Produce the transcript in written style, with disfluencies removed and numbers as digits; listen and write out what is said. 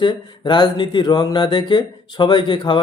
রাজনীতির রং না দেখে সবাইকে খাওয়ার।